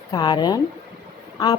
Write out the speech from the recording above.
कारण.